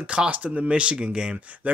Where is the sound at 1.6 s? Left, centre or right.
Right.